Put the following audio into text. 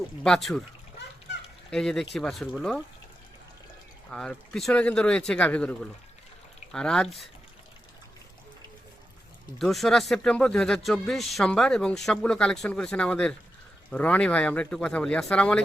বাছুর, এই যে দেখছি বাছুরগুলো, আর পিছনে কিন্তু রয়েছে গাভী গরুগুলো। আর আজ 2রা সেপ্টেম্বর 2024 সোমবার, এবং সবগুলো কালেকশন করেছেন আমাদের রনি ভাই। আমরা একটু কথা বলি। আসসালামু আলাইকুম।